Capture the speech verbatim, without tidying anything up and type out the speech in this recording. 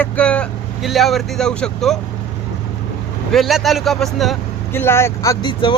एक किल्ल्यावरती जाऊ शकतो. वेल्हा तालुकापासून किल्ला अगदी जवळ.